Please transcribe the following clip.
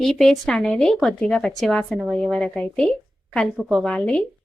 ఈ పేస్ట్ అనేది కొద్దిగా పచ్చివాసన పోయే వరకు అయితే కలుపుకోవాలి.